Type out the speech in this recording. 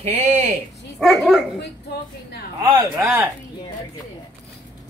Okay. She's quick talking now. All right. That's it.